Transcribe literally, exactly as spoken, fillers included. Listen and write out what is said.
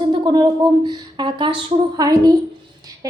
কোনো রকম কাজ শুরু হয়নি।